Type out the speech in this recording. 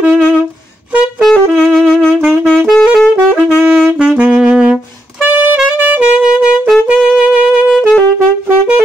(no speech)